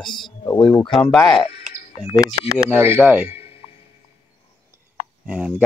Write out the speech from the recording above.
But we will come back and visit you another day. And